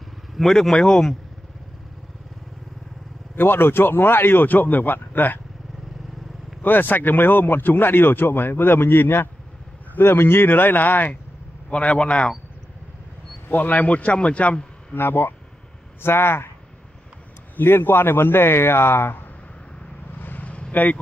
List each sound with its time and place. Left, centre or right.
0.3 s speech: centre
3.3 s speech: left
6.6 s speech: left
11.7 s a man's voice: left
13.5 s a man's voice: left
15.0 s speech: left
17.6 s speech: left
20.2 s vehicle: left
20.7 s speech: left